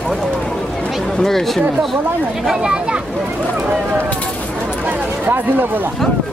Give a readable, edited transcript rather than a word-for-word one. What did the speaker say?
お願いします。